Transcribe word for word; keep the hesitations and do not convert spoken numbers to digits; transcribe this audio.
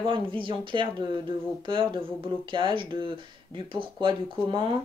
Avoir une vision claire de, de vos peurs, de vos blocages, de, du pourquoi, du comment.